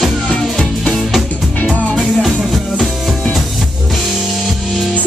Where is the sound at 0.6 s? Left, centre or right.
Centre.